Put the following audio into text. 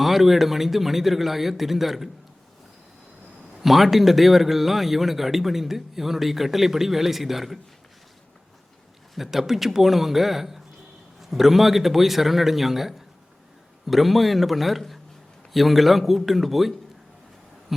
மாறு வேடம் அணிந்து மனிதர்களாக திரிந்தார்கள். மாட்டின்ற தேவர்கள்லாம் இவனுக்கு அடிபணிந்து இவனுடைய கட்டளைப்படி வேலை செய்தார்கள். இந்த தப்பிச்சு போனவங்க பிரம்மா கிட்ட போய் சரணடைஞ்சாங்க. பிரம்மா என்ன பண்ணார், இவங்கெல்லாம் கூப்பிட்டுண்டு போய்.